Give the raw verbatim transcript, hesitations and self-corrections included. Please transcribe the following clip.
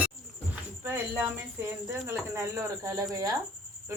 இப்போ எல்லாமே சேர்ந்து எங்களுக்கு நல்ல ஒரு கலவையாக.